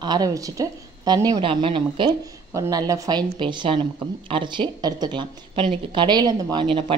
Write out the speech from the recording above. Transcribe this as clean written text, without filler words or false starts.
ஆற வச்சுட்டு தண்ணி விடாமல் நமக்கு ஒரு நல்ல ஃபைன் பேஸ்ட்டாக நமக்கு அரைச்சி எடுத்துக்கலாம். இப்போ இன்றைக்கி கடையிலேருந்து வாங்கின.